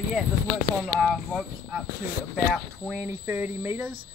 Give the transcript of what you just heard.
Yeah, this works on ropes up to about 20-30 meters.